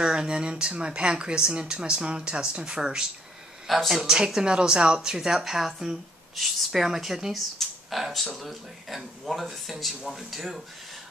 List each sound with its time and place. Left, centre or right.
0.0 s a woman's voice: centre
3.6 s speech: centre
4.0 s a woman's voice: centre
7.5 s a sound: centre
8.4 s speech: centre